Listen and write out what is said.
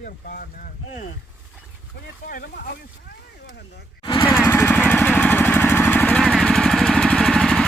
เออ คนนี้ต้อยแล้วมาเอาอยู่ซ้ายว่าซั่นดอก นี่กำลังติดตั้งเครื่องอยู่นะคะแต่ว่าน้ำมันก็ยังไม่ขึ้น